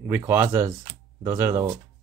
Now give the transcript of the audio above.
Rayquazas. Those are the.